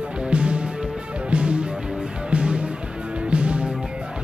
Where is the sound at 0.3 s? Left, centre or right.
Right.